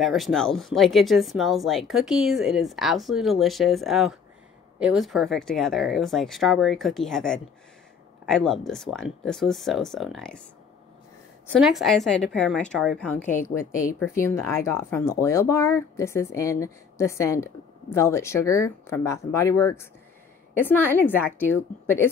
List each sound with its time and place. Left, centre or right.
0.0 s speech: centre
11.4 s speech: centre
13.7 s speech: left
13.9 s speech: centre